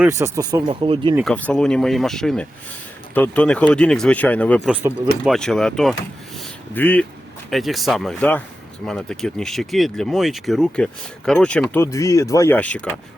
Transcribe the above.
Стосовно холодильника в салоні моєї машини. То не холодильник, звичайно, ви просто бачили, а то дві этих самих, да? У мене такі от ніщики для моєчки, руки. Коротше, то два ящика.